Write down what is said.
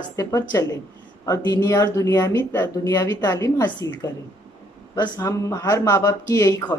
रास्ते पर चले और दीनी और दुनियावी तालीम हासिल करें। बस हम हर माँ बाप की यही ख्वाहिश।